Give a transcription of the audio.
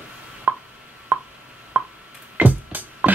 (no speech)